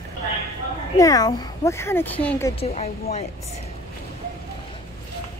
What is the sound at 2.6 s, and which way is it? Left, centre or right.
Speech, left.